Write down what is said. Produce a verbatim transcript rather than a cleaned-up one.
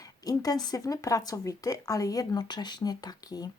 Intensywny, pracowity, ale jednocześnie taki